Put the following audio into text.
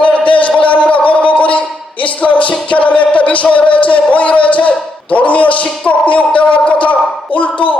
দেশ বলে আমরা গর্ব করি। ইসলাম শিক্ষা নামে একটা বিষয় রয়েছে, বই রয়েছে, ধর্মীয় শিক্ষক নিয়োগ দেওয়ার কথা। উল্টু।